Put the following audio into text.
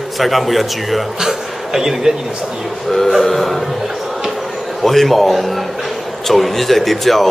世界末日住啊！係2012年12月。我希望做完呢隻碟之後。